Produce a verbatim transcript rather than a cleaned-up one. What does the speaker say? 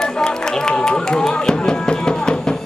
新たに東京で。